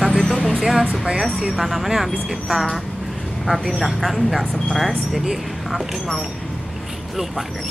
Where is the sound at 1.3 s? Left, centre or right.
Centre.